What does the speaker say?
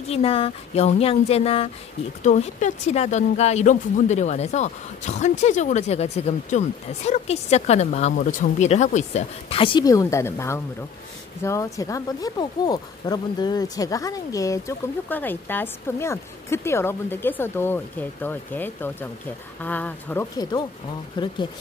식이나 영양제나 또 햇볕이라던가 이런 부분들에 관해서 전체적으로 제가 지금 좀 새롭게 시작하는 마음으로 정비를 하고 있어요. 다시 배운다는 마음으로. 그래서 제가 한번 해보고 여러분들 제가 하는 게 조금 효과가 있다 싶으면 그때 여러분들께서도 이렇게 또 좀 이렇게 아 저렇게도 그렇게.